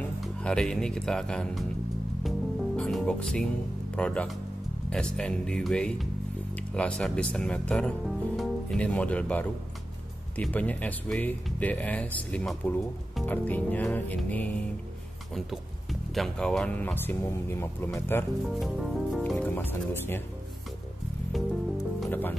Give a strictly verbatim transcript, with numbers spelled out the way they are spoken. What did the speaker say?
Hari ini kita akan unboxing produk S N D W Laser Distance Meter. Ini model baru, tipenya S W D S lima puluh, artinya ini untuk jangkauan maksimum lima puluh meter. Ini kemasan dusnya, ada